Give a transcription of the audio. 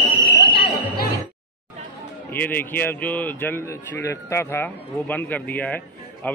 ये देखिए, अब जो जल छिड़कता था वो बंद कर दिया है। अब।